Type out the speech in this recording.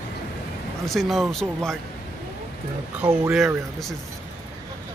I see no sort of like, you know, cold area. This is.